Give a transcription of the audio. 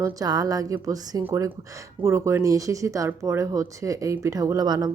চাল আগে প্রসেসিং করে গুঁড়ো করে নিয়ে এসেছি, তারপরে হচ্ছে এই পিঠাগুলো বানাবো।